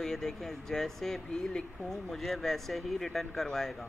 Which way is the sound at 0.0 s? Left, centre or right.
Centre.